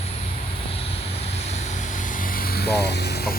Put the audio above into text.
บ่อ